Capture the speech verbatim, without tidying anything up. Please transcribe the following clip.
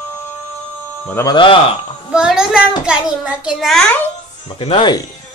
まだまだ。ボールなんかに負けない。負けない。